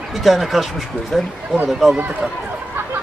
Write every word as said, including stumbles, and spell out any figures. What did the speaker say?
Bir tane kaçmış gözden, onu da kaldırdık attık.